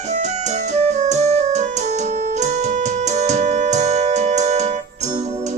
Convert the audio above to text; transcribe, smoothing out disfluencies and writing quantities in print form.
(no speech)